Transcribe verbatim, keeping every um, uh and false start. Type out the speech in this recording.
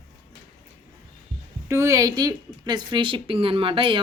Two eighty plus free shipping అనమాట.